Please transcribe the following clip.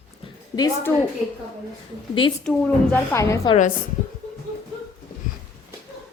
These two rooms are final for us.